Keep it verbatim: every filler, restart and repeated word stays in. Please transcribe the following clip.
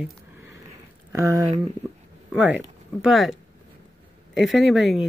Um, right. But if anybody needs